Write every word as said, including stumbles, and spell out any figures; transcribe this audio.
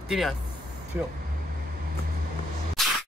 Give me a feel.